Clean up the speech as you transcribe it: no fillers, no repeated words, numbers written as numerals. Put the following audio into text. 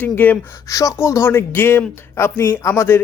Game, সকল ধরনের game আপনি আমাদের।